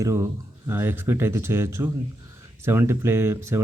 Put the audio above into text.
మీరు ఎక్స్పెక్ట్ అయితే చేయొచ్చు. 70 ప్లే.